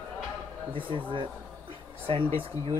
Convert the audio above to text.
This is SanDisk.